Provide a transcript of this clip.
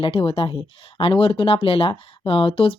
ठेवत आहे आणि वरतून आपल्याला तोच.